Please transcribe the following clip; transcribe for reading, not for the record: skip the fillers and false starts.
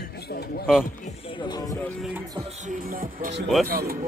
Huh? What?